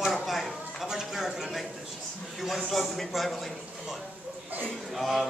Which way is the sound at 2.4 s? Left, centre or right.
Centre.